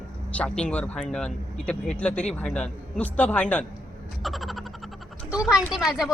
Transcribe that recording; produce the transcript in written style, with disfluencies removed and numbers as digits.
चॅटिंगवर भांडण, इथे भेटलं तरी भांडण, नुसतं भांडण. तू भांडते माझ्या.